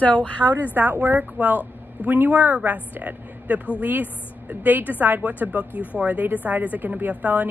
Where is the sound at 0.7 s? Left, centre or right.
Right.